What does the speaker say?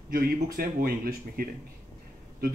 जो e books हैं वो इंग्लिश में ही रहेंगी। तो।